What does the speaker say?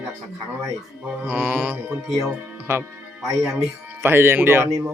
แล้วก็ขังไว้เพราะมันเป็นคนเที่ยว ครับ ไปอย่างเดียว ไปอย่างเดียว อุดรนี่